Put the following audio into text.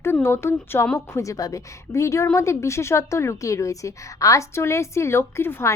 একটু নতুন চমক খুঁজে পাবে। ভিডিওর মধ্যে বিশেষত্ব লুকিয়ে রয়েছে। আজ চলে এসেছি লক্ষ্মীর।